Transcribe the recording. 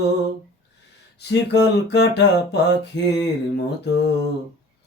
শিকল কাটা পাখির মতো।